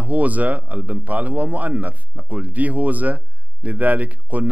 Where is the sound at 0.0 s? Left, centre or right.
Right.